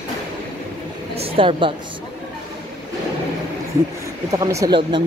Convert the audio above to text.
Starbucks. Dito kami sa loob ng